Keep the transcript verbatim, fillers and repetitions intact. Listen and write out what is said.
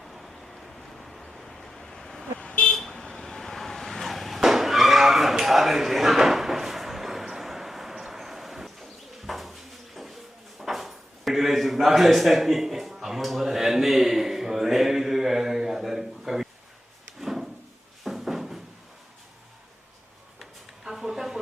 Black rice అన్ని. అన్నీ. దాని కుక్క. ఆ ఫోటో.